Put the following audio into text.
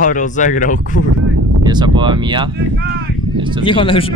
Rozegrał, kurwa. Pierwsza połowa mija. Jeszcze Niech ona już.